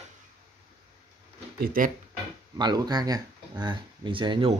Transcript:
Để test mã lỗi khác nha. Mình sẽ nhổ.